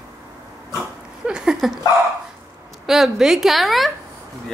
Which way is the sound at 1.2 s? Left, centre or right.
Centre.